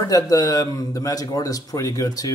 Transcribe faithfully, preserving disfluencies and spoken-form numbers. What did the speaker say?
That the, um, the Magic Order is pretty good too.